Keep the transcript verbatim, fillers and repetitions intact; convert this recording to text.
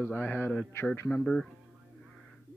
I had a church member.